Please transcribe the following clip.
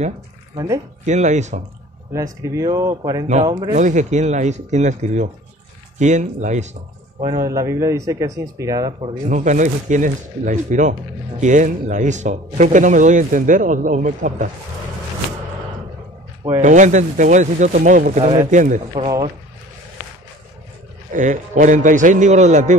¿Mande? ¿Quién la hizo? La escribió 40 hombres. No dije quién la hizo, quién la escribió. ¿Quién la hizo? Bueno, la Biblia dice que es inspirada por Dios. Nunca no dije quién la inspiró. ¿Quién la hizo? Creo que no me doy a entender o me captas. Pues, Te voy a decir de otro modo porque no me entiendes. Por favor. 46 libros del Antiguo.